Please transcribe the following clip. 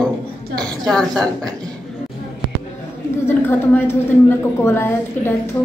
4 साल पहले। जिस दिन खत्म हुए थे, उस दिन मेरे को कॉल आया था कि डेथ हो।